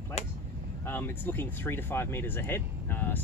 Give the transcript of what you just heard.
Place. It's looking 3 to 5 meters ahead.